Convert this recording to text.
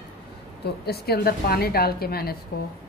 तो इसके अंदर पानी डाल के मैंने इसको।